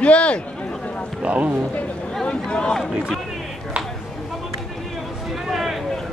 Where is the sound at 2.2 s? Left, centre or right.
Left.